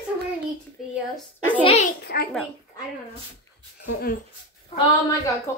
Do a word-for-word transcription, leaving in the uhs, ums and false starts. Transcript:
Some weird YouTube videos. I think. I think. I don't know. Mm-mm. Oh my god.